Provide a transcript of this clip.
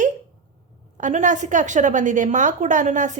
ಅನುನಾಸಿಕ ಅಕ್ಷರ ಬಂದಿದೆ. ಮಾ ಕೂಡ ಅನುನಾಸಿಕ.